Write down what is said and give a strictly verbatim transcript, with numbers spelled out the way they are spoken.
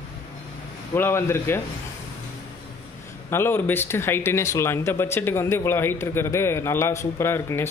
இவ்வளோ வந்திருக்கு. நல்ல ஒரு பெஸ்ட்டு ஹைட்டுன்னே சொல்லலாம். இந்த பட்ஜெட்டுக்கு வந்து இவ்வளோ ஹைட் இருக்கிறது நல்லா சூப்பராக இருக்குன்னே.